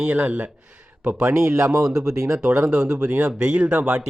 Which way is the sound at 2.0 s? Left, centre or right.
Right.